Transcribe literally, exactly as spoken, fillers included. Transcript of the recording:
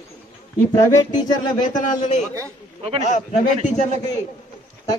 ఈ ప్రైవేట్ టీచర్ల వేతనాలని ప్రైవేట్ టీచర్లకి.